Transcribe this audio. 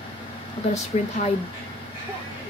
I gotta sprint hide.